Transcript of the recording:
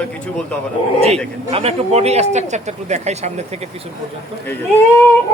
কিছু বলতে হবে না, আপনি দেখেন। আমরা একটু বডি স্ট্রাকচারটা একটু দেখাই সামনে থেকে পিছন পর্যন্ত। এই যে।